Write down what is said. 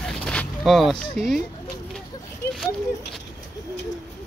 Oh, see?